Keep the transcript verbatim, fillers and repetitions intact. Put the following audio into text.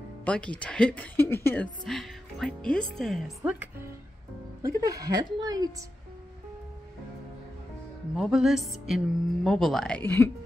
Buggy type thing is. What is this? Look, look at the headlight. Mobilis in mobile.